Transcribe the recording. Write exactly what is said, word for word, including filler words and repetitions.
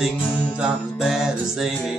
Things aren't as bad as they may.